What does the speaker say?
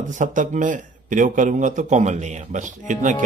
सप्तक में प्रयोग करूंगा तो कोमल नहीं है, बस इतना।